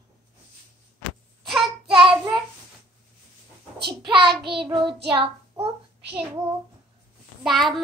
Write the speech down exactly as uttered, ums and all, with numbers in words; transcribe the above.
첫째는 지푸라기로 지었고, 그리고 남.